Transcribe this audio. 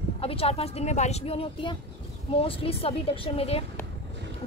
अभी 4-5 दिन में बारिश भी होनी होती है। मोस्टली सभी टेक्सचर मेरे।